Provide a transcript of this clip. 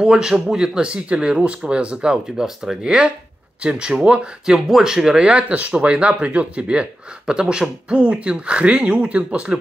Больше будет носителей русского языка у тебя в стране, тем чего? Тем больше вероятность, что война придет к тебе. Потому что Путин, Хренютин после